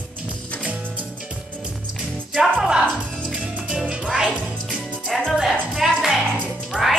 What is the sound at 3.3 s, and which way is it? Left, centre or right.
Music, right.